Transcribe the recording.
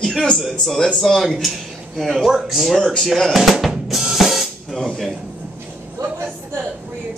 Use it. So that song, you know, works. Works, yeah. Okay. What was were your